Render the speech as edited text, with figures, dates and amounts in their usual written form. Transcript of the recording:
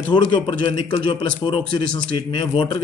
Cathode के ऊपर जो है निकल जो है +4 ऑक्सीडेशन स्टेट में है, वाटर।